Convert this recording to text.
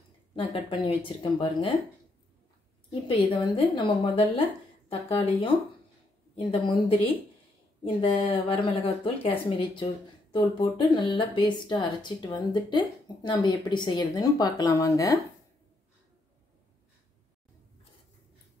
நான் கட் பண்ணி வச்சுருக்கேன் பாருங்கள். இப்போ இதை வந்து நம்ம முதல்ல தக்காளியும் இந்த முந்திரி, இந்த வரமிளகாத்தூள், காஷ்மீரி தூள் போட்டு நல்லா பேஸ்ட்டாக அரைச்சிட்டு வந்துட்டு நம்ம எப்படி செய்கிறதுன்னு பார்க்கலாம் வாங்க.